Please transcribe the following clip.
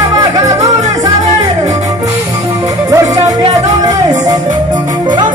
Trabajadores, a ver, los chambeadores.